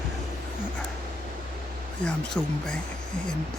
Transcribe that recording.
พยายามซูมไปให้เห็น